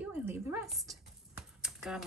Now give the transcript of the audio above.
And leave the rest. God.